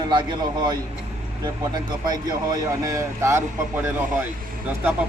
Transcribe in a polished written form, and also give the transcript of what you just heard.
લાગેલો હોય કે પતંગ કપાઈ ગયો હોય અને તાર ઉપર પડેલો હોય, રસ્તા પર.